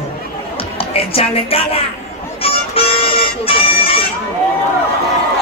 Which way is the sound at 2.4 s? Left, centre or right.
Left.